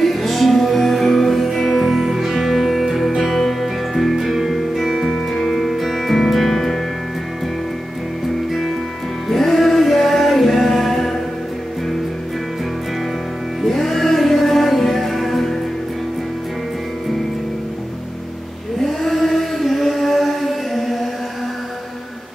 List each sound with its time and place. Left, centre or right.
0.0 s music: centre
9.3 s music: centre
13.7 s music: centre
19.0 s music: centre